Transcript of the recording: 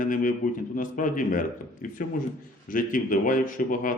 Майбутнє, то насправді мертва. І в цьому ж житті вдова, якщо багата.